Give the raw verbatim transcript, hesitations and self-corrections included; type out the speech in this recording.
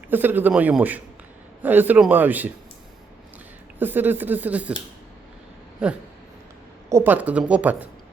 Isır kızım o yumuş. Ha, ısır o mavişi. Isır ısır ısır ısır. Heh. Kopat kızım, kopat.